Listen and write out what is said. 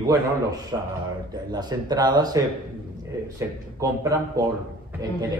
Bueno, las entradas se compran por el teléfono.